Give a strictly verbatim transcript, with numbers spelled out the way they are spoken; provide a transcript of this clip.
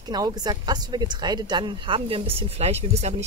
Genau gesagt, was für Getreide, dann haben wir ein bisschen Fleisch. Wir wissen aber nicht